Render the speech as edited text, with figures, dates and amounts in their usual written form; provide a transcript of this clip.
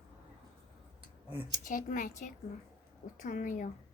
Çekme çekme. Utanıyor.